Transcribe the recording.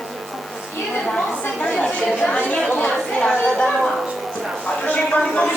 Jeden wąsek. A nie. A to się pani.